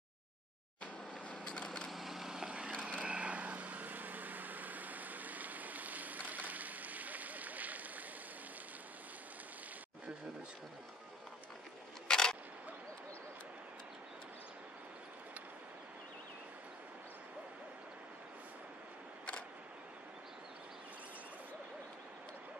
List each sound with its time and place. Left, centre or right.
1.3 s a sound: left
1.9 s vehicle: centre; by 7.8 s right
12.1 s single-lens reflex camera: centre